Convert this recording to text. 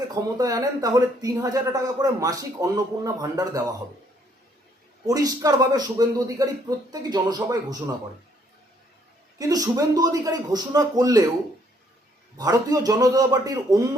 ক্ষমতায় আনেন তাহলে 3000 টাকা করে মাসিক অন্নপূর্ণা ভাণ্ডার দেওয়া হবে। পরিষ্কারভাবে শুভেন্দু অধিকারী প্রত্যেক জনসভায় ঘোষণা করে। কিন্তু শুভেন্দু অধিকারী ঘোষণা করলেও ভারতীয় জনতা পার্টির অন্য